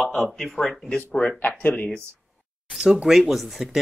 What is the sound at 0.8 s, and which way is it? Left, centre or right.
Speech, left.